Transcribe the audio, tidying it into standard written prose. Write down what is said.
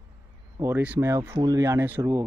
और इसमें अब फूल भी आने शुरू हो।